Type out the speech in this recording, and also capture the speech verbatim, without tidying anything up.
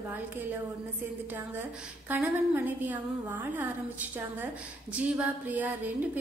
வாழ்க்கையில ஒன்று சேர்ந்துட்டாங்க. கணவன் மனைவியாகவும் வாழ ஆரம்பிச்சிட்டாங்க. ஜீவா பிரியா ரெண்டு.